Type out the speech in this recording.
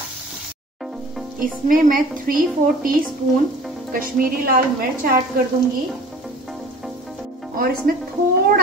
इसमें मैं 3-4 टीस्पून कश्मीरी लाल मिर्च ऐड कर दूंगी और इसमें थोड़ा